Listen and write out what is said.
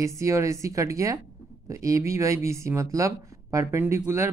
AC और AC cut गया, तो AB by BC मतलब परपेंडिकुलर।